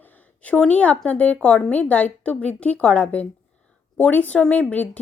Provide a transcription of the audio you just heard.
শনি আপনাদের কর্মে দায়িত্ব বৃদ্ধি করাবেন, পরিশ্রমে বৃদ্ধি।